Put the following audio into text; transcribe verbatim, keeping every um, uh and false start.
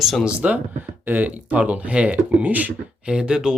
Da e, pardon H'miş. H'de.